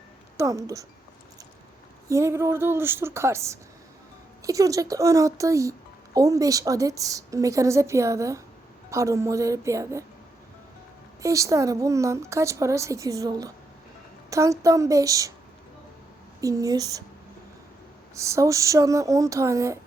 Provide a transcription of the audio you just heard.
Tamam, dur. Yeni bir ordu oluştur Kars. İlk öncelikle ön hatta 15 adet mekanize piyade. Pardon, modern piyade. 5 tane bundan kaç para? 800 oldu. Tanktan 5. 1100. Savaş uçağından 10 tane.